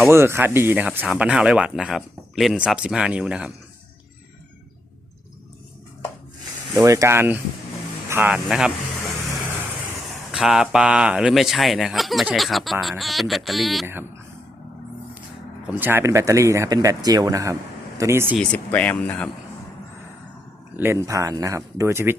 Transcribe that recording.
Power Class D นะครับ 3,500 วัตต์นะครับ เล่น sub 15 นิ้วนะครับ โดยการผ่านนะครับ capa หรือไม่ใช่นะครับ ไม่ใช่ capa นะครับ เป็นแบตเตอรี่นะครับ ผมใช้เป็นแบตเตอรี่นะครับ เป็นแบตเจลนะครับ ตัวนี้ 40 กว่าแอมป์นะครับ เล่นผ่านนะครับ โดยสวิตช์